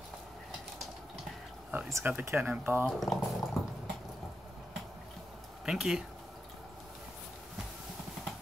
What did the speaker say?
Oh, he's got the catnip ball. Pinky.